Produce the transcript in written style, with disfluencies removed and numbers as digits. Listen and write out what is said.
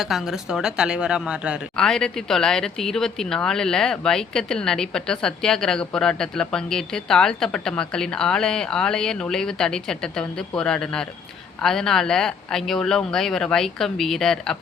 காங்கிரஸோட தலைவராக மாறுறாரு. 1924 வைக்கத்தில் நடைபெற்ற சத்தியாகிரக போராட்டத்தில் பங்கேற்று தாழ்த்தப்பட்ட மக்களின் ஆலய நுழைவு தடை சட்டத்தை வந்து போராடினார். அதனால் அங்கே உள்ளவங்க இவரை வைக்கம் வீரர்.